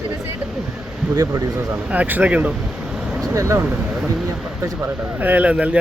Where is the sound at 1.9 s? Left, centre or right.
Right.